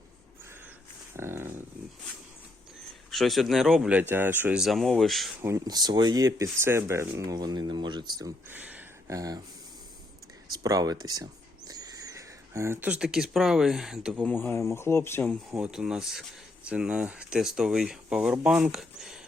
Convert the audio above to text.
Щось одне роблять, а щось замовиш своє під себе, ну, вони не можуть з цим справитися. Тож такі справи, допомагаємо хлопцям. От у нас це на тестовий павербанк.